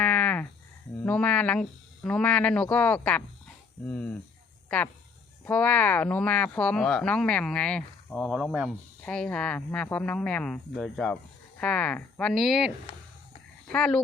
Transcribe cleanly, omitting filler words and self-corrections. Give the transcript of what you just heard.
หนูมาหลังหนูมาแล้วหนูก็กลับ อืม กลับ เพราะว่าหนูมาพร้อม เพราะว่า น้องแหม่มไง อ๋อของน้องแมม ใช่ค่ะ มาพร้อมน้องแหม่ม เลยกลับ ค่ะ วันนี้ถ้าลุง